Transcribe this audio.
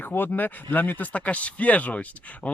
Chłodne, dla mnie to jest taka świeżość.